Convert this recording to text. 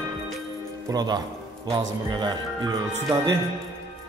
Burada lazımı qədər iri ölçüdədir.